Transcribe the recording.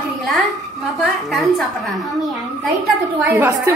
பாப்பா கலந்து சாப்பிட்றாங்க. லைட்டா தொட்டு வாய்.